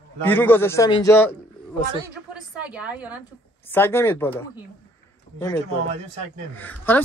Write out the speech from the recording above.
بیرون گذاشتم اینجا. واسه اینجا پر سگه یا تو سگ نمیاد بالا. نمیاد بالا. ما اومدیم سگ نمیاد. خانم.